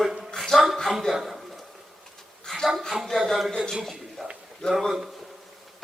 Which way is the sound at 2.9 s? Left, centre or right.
Centre.